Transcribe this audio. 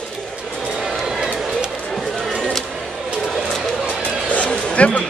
Difficult.